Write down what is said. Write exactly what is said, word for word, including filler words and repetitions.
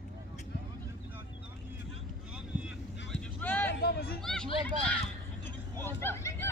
Vas-y.